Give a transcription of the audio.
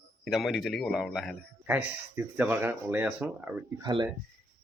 এতিয়া মই ডিউটিলৈকে ওলাওঁ লাহে লাহে। গাইছ, ডিউটি যাবৰ কাৰণে ওলাই আছোঁ আৰু ইফালে।